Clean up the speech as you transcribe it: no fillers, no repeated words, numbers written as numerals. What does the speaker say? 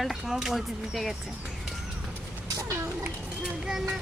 ঠাকুমা পৌঁছে দিতে গেছে।